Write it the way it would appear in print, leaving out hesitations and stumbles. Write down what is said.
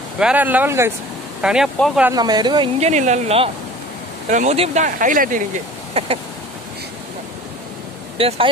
வேற level guys. தனியாக போகக்கூடாது, நம்ம எதுவும் இங்கே இல்லைன்னா. முஜீப் தான் ஹைலைட் இன்னைக்கு. எஸ்.